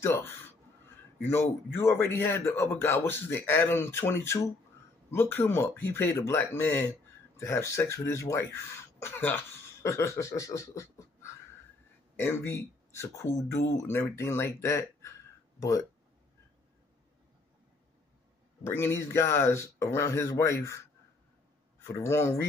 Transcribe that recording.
Stuff. You know, you already had the other guy, what's his name, Adam 22? Look him up. He paid a black man to have sex with his wife. Envy, it's a cool dude and everything like that. But bringing these guys around his wife for the wrong reason.